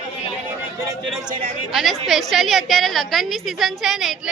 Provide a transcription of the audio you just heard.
અને સ્પેશિયલી અત્યારે લગ્નની સિઝન છે ને એટલે.